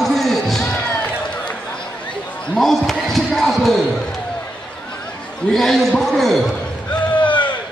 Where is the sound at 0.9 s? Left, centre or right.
Left.